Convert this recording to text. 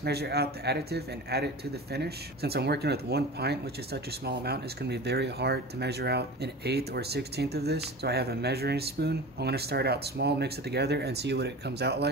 Measure out the additive and add it to the finish. Since I'm working with 1 pint, which is such a small amount, it's going to be very hard to measure out an eighth or 16th of this. So I have a measuring spoon. I'm going to start out small, mix it together, and see what it comes out like.